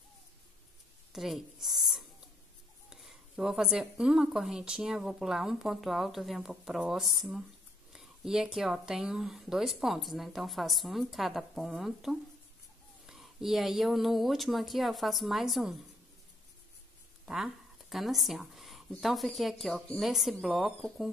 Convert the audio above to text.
3. Eu vou fazer uma correntinha, vou pular um ponto alto, venho pro próximo. E aqui, ó, tenho dois pontos, né? Então, faço um em cada ponto. E aí, eu, no último aqui, ó, eu faço mais um, tá? Ficando assim, ó. Então, fiquei aqui, ó, nesse bloco com